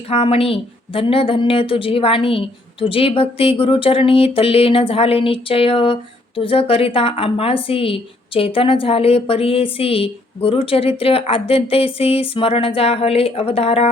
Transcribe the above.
शिखामणी, धन्य धन्य तुझी वाणी. तुझी भक्ती गुरुचरणी तल्लीन झाले निश्चय. तुझ करिता आम्हासी चेतन झाले परियेसी. गुरुचरित्र आद्यंतेसी स्मरण जाहले अवधारा.